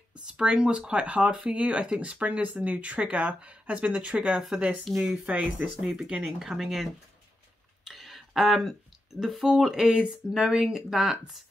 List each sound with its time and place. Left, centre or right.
0.2 s speech: centre
4.8 s speech: centre
5.3 s speech: right
5.9 s speech: centre
7.8 s a sound: centre
9.6 s speech: centre
9.8 s speech: centre